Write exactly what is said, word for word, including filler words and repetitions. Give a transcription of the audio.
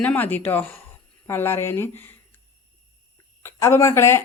മതി കേട്ടോ പള്ളറിയാൻ. അപ്പോൾ മക്കളെ.